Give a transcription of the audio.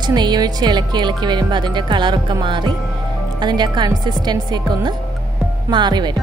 നെയ്യൊഴിച്ച് ഇളക്കി ഇളക്കി വരുമ്പോൾ അതിന്റെ കളറൊക്കെ മാറി അതിന്റെ ആ കൺസിസ്റ്റൻസിയൊക്കെ ഒന്ന് മാറി വരും.